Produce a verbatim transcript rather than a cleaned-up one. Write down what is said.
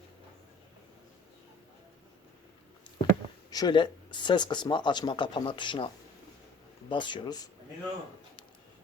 Şöyle ses kısmı açma kapama tuşuna basıyoruz.